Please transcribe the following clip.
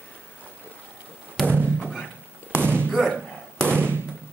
Good. Good.